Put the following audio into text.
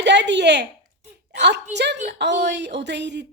Hadi hadi ye. Atacaksın. Ay o da eridi.